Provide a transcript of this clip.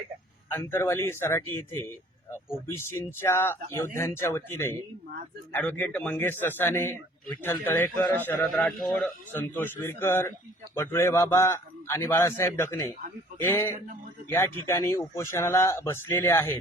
अंतरवाली सराटी येथे ओबीसींच्या योद्ध्यांच्या वतीने ॲडव्होकेट मंगेश ससाने, विठ्ठल तळेकर, शरद राठोड, संतोष विरकर, बटुळे बाबा आणि बाळासाहेब डकणे हे या ठिकाणी उपोषणाला बसलेले आहेत.